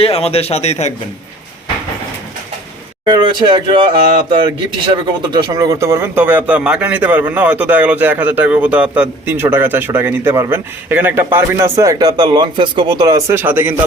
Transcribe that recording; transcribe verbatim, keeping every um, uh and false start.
আমাদের সাথেই থাকবেন। রয়েছে একজোড়া আহ, আপনার গিফট হিসাবে কবুতরটা সংগ্রহ করতে পারবেন, তবে আপনার মাগনা নিতে পারবেন না। হয়তো দেখা গেল যে এক হাজার টাকা কবুতর আপনার তিনশো টাকা চারশো টাকা নিতে পারবেন। এখানে একটা পারবিন আছে, একটা আপনার লং ফেস কবুতর আছে, সাথে কিন্তু।